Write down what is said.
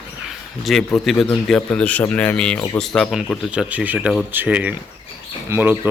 যে প্রতিবেদনটি আপনাদের সামনে আমি উপস্থাপন করতে চাচ্ছি সেটা হচ্ছে মূলত।